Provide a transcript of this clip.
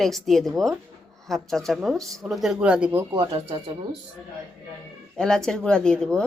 Flakes দিয়ে দেবো half চা চামচ, হলুদের গুঁড়া দিব কোয়াটার চা চামচ, এলাচের গুঁড়া দিয়ে দেবো।